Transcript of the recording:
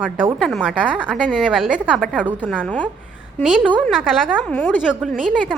Doubt అనమాట. అంటే నేను వెళ్ళలేదు కాబట్టి అడుగుతున్నాను. నీళ్ళు నాకు అలాగా 3 జగ్గులు నీళ్ళు అయితే.